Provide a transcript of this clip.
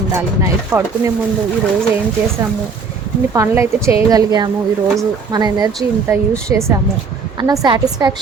ఉండాలి. నైట్ పడుకునే ముందు ఈరోజు ఏం చేసాము, ఇన్ని పనులు అయితే చేయగలిగాము, ఈరోజు మన ఎనర్జీ ఇంత యూజ్ చేసాము అన్న సాటిస్ఫాక్షన్.